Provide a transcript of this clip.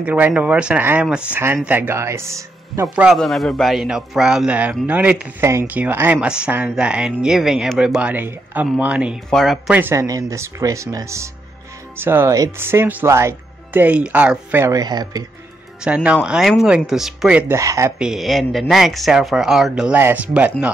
Random person, I'm a Santa, guys. No problem, everybody, no problem. No need to thank you. I'm a Santa and giving everybody a money for a present in this Christmas. So it seems like they are very happy. So now I'm going to spread the happy in the next server or the last but not